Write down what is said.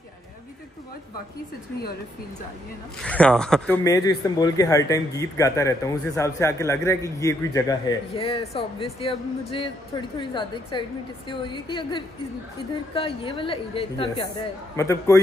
अभी तक तो बहुत बाकी सच में यूरोप फील्स आ रही है ना। हाँ। तो मैं जो इस्तांबुल के हर टाइम गीत गाता रहता हूँ, उस हिसाब से आके लग रहा है कि ये कोई जगह है। Yes obviously. अब मुझे थोड़ी थोड़ी ज़्यादा एक्साइटमेंट इसलिए हो रही है कि अगर इधर का ये वाला एरिया इतना प्यारा है, मतलब कोई।